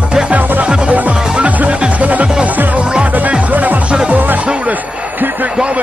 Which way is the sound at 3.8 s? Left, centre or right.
Right.